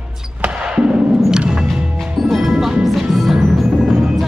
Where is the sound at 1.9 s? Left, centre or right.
Centre.